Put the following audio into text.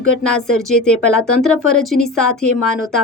દુર્ઘટના સર્જે તે પહેલા તંત્ર ફરજની સાથે માનવતા.